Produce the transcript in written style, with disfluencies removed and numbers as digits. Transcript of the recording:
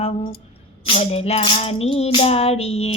વડલાની ડાળીએ.